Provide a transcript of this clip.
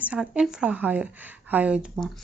على ال infrahyoid bone.